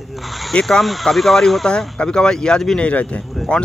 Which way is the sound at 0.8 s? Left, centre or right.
Centre.